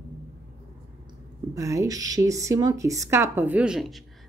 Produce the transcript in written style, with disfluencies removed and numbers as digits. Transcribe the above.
Baixíssimo aqui. Escapa, viu, gente?